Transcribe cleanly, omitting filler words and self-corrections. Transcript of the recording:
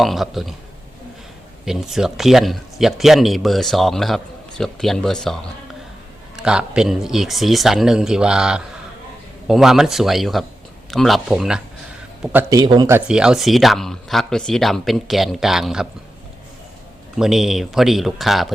องครับตัวนี้ เป็นเสือกเทียนเสือกเทียนนี่เบอร์2นะครับเสือกเทียนเบอร์2ก็เป็นอีกสีสันหนึ่งที่ว่า ผมว่ามันสวยอยู่ครับสำหรับผมนะ ปกติผมก็สีเอาสีดำทักด้วยสีดำเป็นแกนกลางครับ เมื่อนี้พอดีลูกค้าเพิ่น